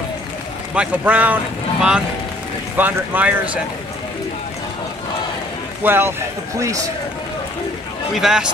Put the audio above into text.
Michael Brown, Vonderrit Myers, and, well, the police, we've asked.